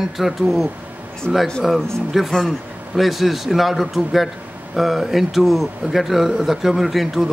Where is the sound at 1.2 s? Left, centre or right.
Centre.